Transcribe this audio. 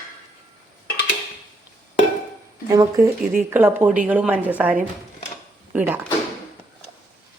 നമുക്ക് ഇതിലേക്കുള്ള പൊടികളും പഞ്ചസാരയും ഇടാം.